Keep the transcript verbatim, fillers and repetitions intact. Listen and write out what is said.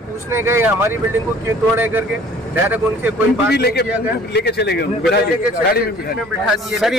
पूछने गए हमारी बिल्डिंग को क्यों तोड़े करके, डायरेक्ट उनसे कोई बात भी लेके लेके चले गए, उनको लेके गाड़ी में बिठा दिए।